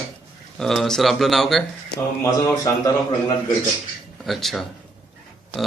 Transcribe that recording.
Sir, आपलं नाव काय? माझं नाव शांताराम रंगनाथ गडकर. अच्छा.